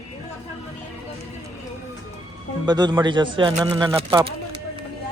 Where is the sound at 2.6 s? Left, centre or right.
Centre.